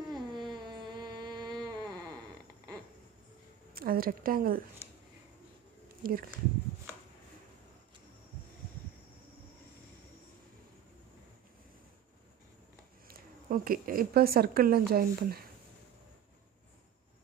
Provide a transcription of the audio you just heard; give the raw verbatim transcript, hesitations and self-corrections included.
அது ரெக்டாங்கிள் இங்கே இருக்கு. ஓகே, இப்போ சர்க்கிள்லாம் ஜாயின் பண்ணு.